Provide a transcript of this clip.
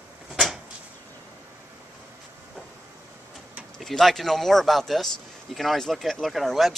If you'd like to know more about this, you can always look at our website.